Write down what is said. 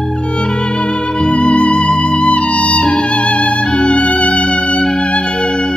(no speech)